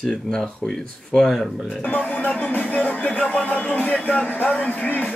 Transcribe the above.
Нахуй, is fire, блядь. Mamuna dum iterok te graba na drom nekar, aron kri.